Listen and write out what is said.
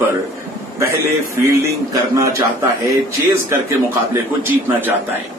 पर पहले फील्डिंग करना चाहता है, चेज करके मुकाबले को जीतना चाहता है।